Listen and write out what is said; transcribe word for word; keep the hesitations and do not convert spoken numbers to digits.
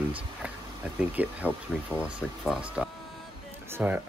I think it helps me fall asleep faster. So.